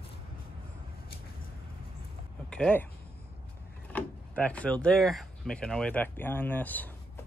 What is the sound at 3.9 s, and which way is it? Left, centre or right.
Speech, centre.